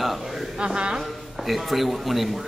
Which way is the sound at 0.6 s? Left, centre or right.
Right.